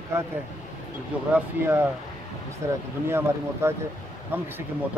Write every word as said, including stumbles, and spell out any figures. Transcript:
है और जोग्राफिया इस तरह की दुनिया हमारी मोहताज है, हम किसी के मोहताज।